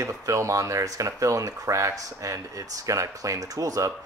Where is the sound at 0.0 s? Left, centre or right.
Right.